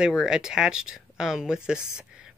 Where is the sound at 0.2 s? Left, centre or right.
Centre.